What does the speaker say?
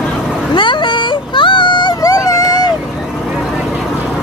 Lily! Hi, Lily!